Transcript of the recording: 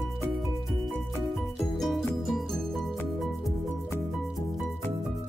(no speech)